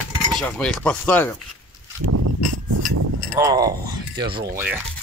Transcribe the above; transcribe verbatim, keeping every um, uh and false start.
Сейчас мы их поставим. О, тяжелые.